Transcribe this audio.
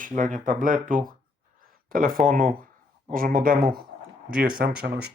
Zasilania tabletu, telefonu, może modemu GSM przenośnego.